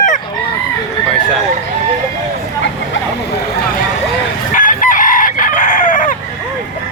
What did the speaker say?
Pa isa.